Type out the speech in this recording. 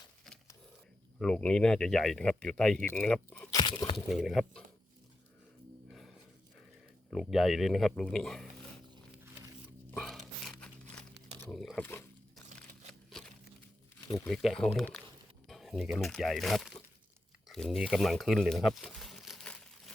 ลูกนี้น่าจะใหญ่นะครับ อยู่ใต้หินนะครับ นี่นะครับ ลูกใหญ่เลยนะครับ ลูกนี้ นี่ครับ ลูกเล็กก็เอานะ นี่ก็ลูกใหญ่นะครับ คืนนี้กำลังขึ้นเลยนะครับ